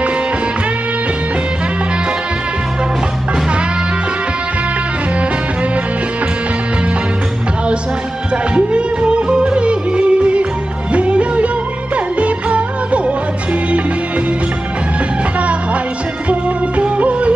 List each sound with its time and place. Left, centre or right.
8.5 s music: right
16.3 s music: right